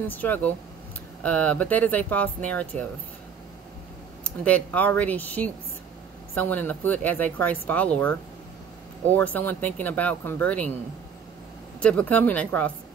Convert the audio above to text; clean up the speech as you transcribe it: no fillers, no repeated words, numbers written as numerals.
Struggle. But that is a false narrative that already shoots someone in the foot as a Christ follower or someone thinking about converting to becoming a Christ.